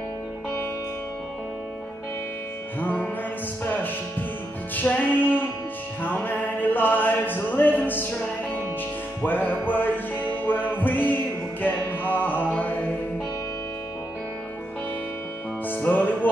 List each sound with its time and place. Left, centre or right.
2.8 s music: left
9.2 s music: left
15.7 s music: left